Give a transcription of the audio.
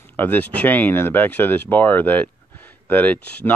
of this chain and the backside of this bar that it's not.